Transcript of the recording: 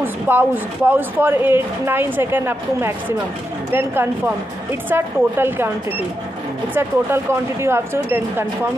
Pause for 8-9 seconds up to maximum. Then confirm. It's a total quantity. It's a total quantity you have to then confirm.